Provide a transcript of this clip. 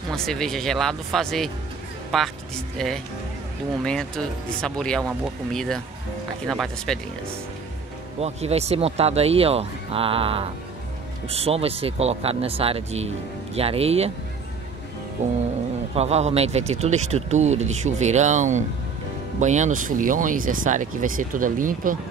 Uma cerveja gelada, fazer parte do momento de saborear uma boa comida aqui na Baía das Pedrinhas. Bom, aqui vai ser montado aí, ó, o som vai ser colocado nessa área de areia. Provavelmente vai ter toda a estrutura de chuveirão, banhando os foliões. Essa área aqui vai ser toda limpa.